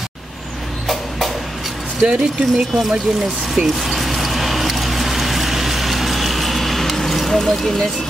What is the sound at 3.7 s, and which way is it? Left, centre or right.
Vehicle, centre.